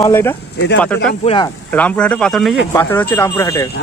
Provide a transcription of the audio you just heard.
মাল এটা? পাথরটা? রামপুরহাট। রামপুরহাটে পাথর নাকি? পাথর হচ্ছে রামপুরহাটের।